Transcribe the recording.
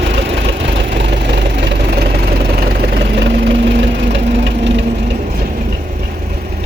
(no speech)